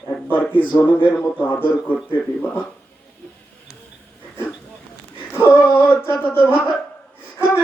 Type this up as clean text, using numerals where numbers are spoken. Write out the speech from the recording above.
একবার কি জনমের মতো আদর করতে দিবা? ও চাচাতো ভাই, আমি।